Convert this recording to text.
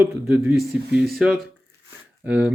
D250.